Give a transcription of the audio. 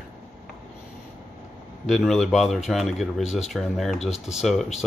Didn't really bother trying to get a resistor in there just to show